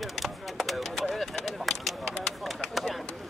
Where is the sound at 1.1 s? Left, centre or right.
Centre.